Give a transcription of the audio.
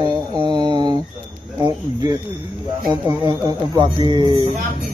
On pake.